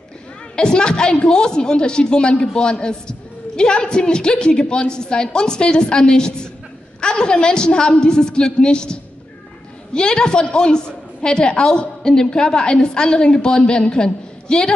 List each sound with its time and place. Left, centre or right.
0.6 s a woman's voice: left